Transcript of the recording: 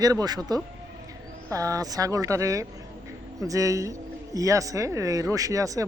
এর বশত ছাগলটারে যেই আছে, এই রশি আছে।